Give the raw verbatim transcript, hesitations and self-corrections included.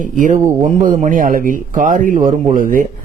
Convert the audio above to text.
இரவு ஒன்பது மணி அளவில் காரில் வரும்பொழுது.